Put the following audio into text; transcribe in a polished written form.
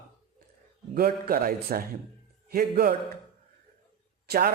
गट करायचा आहे. हे गट चार.